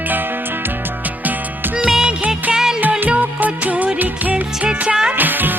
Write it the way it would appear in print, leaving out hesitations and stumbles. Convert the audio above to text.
মেঘে কেন লুকোচুরি খেলছে চাঁদ?